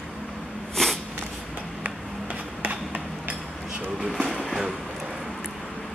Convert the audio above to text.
So good. Hell.